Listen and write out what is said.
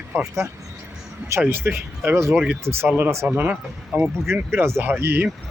Parkta çay içtik. Eve zor gittim sallana sallana. Ama bugün biraz daha iyiyim.